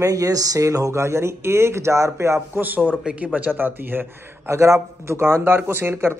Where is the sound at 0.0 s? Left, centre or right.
Right.